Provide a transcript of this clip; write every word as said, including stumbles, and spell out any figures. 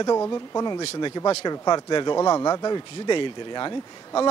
Olur. Onun dışındaki başka bir partilerde olanlar da ülkücü değildir yani. Allah.